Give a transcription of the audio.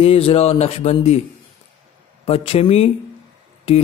तेज राव नक्शबंदी, पश्चिमी।